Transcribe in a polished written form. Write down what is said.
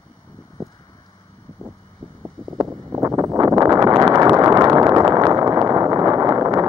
(no speech)